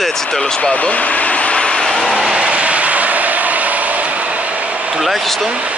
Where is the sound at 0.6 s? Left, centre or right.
Left.